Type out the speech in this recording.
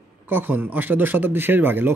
কখন? অষ্টাদশ শতাব্দীর শেষ ভাগে।